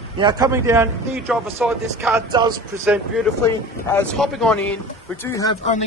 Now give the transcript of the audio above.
Now coming down the driver's side, this car does present beautifully. As hopping on in, we do have only